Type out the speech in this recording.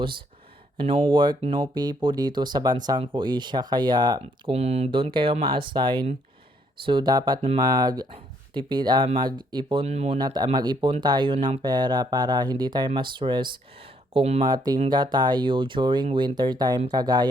No work, no pay po dito sa bansang Croatia. Kaya kung doon kayo ma-assign, so dapat mag-ipon tayo ng pera para hindi tayo ma-stress kung matingga tayo during winter time kagaya.